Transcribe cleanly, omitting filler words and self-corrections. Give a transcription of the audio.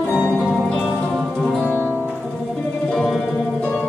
(no speech)